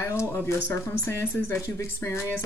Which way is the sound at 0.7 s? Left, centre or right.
Left.